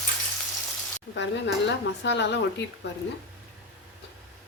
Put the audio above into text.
பாருங்கள், நல்லா மசாலாலாம் ஒட்டியிருக்கு பாருங்கள்.